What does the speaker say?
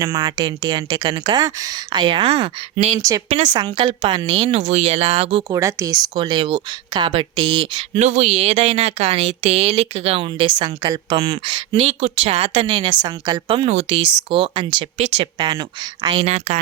మాట ఏంటి అంటే కనుక, అయ్యా నేను చెప్పిన సంకల్పాన్ని నువ్వు ఎలాగూ కూడా తీసుకోలేవు, కాబట్టి నువ్వు ఏదైనా కానీ తేలికగా ఉండే సంకల్పం, నీకు చేతనైన సంకల్పం నువ్వు తీసుకో అని చెప్పి చెప్పాను. అయినా కానీ.